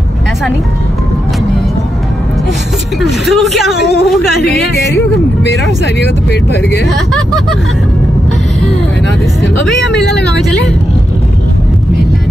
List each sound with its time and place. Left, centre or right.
3.0 s speech: centre
6.5 s speech: left